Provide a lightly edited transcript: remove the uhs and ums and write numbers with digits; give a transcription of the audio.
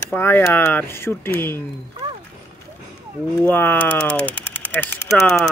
Fire shooting. Wow, star.